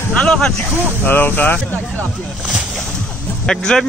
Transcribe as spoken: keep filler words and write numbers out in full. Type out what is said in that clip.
Aloha, dziku! Aloha. Jak grzewnik.